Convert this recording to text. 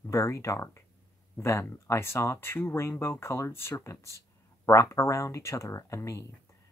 Very dark. Then I saw two rainbow-colored serpents wrap around each other and me.